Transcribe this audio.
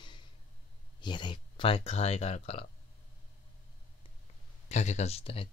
家でいっぱい可愛がるから。覚悟しておいて。